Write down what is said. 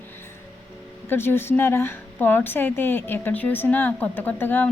ఇక్కడ చూస్తున్నారా, పాట్స్ అయితే ఎక్కడ చూసినా కొత్త కొత్తగా.